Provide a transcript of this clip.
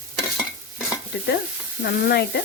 ഇട്ടിട്ട് നന്നായിട്ട്.